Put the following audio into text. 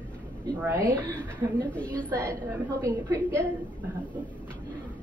Right? I've never used that, and I'm hoping you're pretty good.